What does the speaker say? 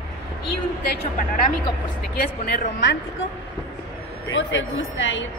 Y un techo panorámico por si te quieres poner romántico o te gusta ir.